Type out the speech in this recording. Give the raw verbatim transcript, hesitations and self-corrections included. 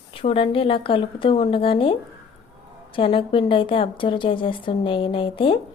చూడండి, ఇలా కలుపుతూ ఉండగానే శనగపిండి అయితే అబ్జర్వ్ చేసేస్తుంది నెయ్యినైతే.